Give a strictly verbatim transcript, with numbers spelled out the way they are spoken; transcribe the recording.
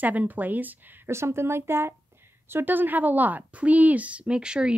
Seven plays or something like that. So it doesn't have a lot. Please make sure you